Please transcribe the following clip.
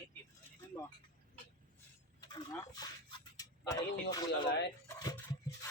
นั่นบอก นะ ไปลูกยกเดียวเลย